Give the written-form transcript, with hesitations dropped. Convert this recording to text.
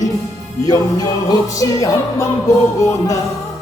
염려 없이 앞만 보고.